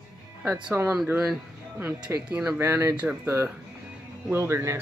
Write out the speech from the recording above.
That's all I'm doing. I'm taking advantage of the wilderness.